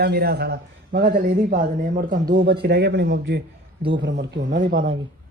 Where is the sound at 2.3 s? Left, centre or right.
Right.